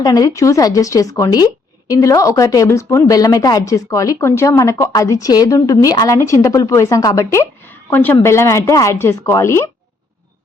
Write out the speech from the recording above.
అనేది చూసి అడ్జస్ట్ చేసుకోండి. ఇందులో 1 టేబుల్ స్పూన్ బెల్లం అయితే యాడ్ చేసుకోవాలి. కొంచెం మనకు అది చేదు ఉంటుంది, అలానే చింతపులుపు వేసాం కాబట్టి కొంచెం బెల్లం అయితే యాడ్ చేసుకోవాలి.